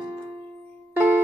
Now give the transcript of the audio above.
(no speech)